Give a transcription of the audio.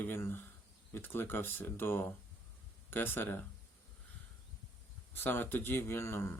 Він відкликався до кесаря, саме тоді він.